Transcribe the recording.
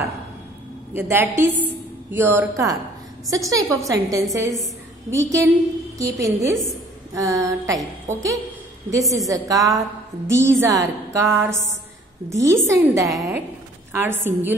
That is your car. Such type of sentences we can keep in this type. Okay. This is a car. These are cars. These and that are singular.